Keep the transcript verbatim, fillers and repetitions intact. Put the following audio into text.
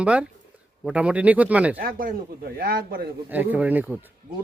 Number, মোটামুটি নিখুঁত মানের। একবারে নিখুঁত ভাই, একবারে নিখুঁত। একেবারে নিখুঁত।